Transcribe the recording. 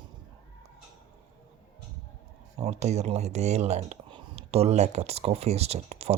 ನೋಡ್ತಾ ಇದ್ದೀರಲ್ಲ, ಇದೇ land, 12 acres coffee estate for.